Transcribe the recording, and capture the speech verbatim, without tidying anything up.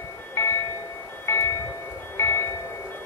(no speech)